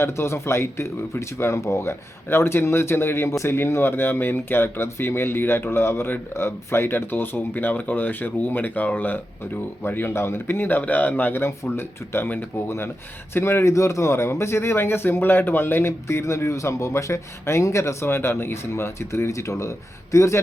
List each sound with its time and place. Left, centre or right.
0.0 s speech: left
18.0 s speech: left